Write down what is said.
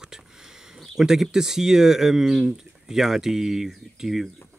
Und da gibt es hier ja, die